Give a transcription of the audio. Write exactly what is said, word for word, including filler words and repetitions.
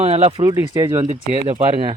நல்லா fruiting stage வந்துடுச்சு. இதை பாருங்கள்.